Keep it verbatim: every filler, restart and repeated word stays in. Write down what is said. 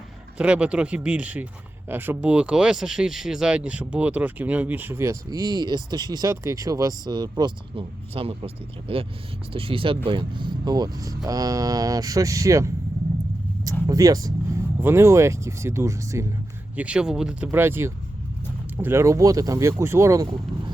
Треба трохи більший, е, щоб були колеса ширші задні, щоб було трошки в ньому більше вес. І сто шістдесят, якщо у вас е, просто, ну, саме простий треба, да? сто шістдесят Б Н. Вот. А, що ще? Вес. Вони легкі всі дуже сильно. Якщо ви будете брати їх для роботи, там в якусь оранку,